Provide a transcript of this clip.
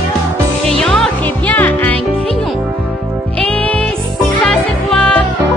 Crayon, très bien, un crayon. Et ça, c'est quoi?